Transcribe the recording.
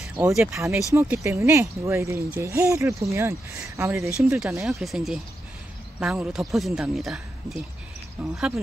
어제 밤에 심었기 때문에 이 아이들 이제 해를 보면 아무래도 힘들잖아요. 그래서 이제 망으로 덮어준답니다. 이제 화분.